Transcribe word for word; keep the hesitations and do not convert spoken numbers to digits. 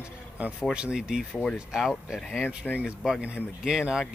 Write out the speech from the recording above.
Unfortunately, Dee Ford is out. That hamstring is bugging him again. I